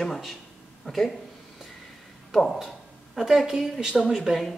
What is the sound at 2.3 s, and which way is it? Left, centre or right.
Speech, centre.